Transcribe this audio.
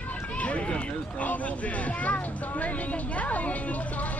Where did they go?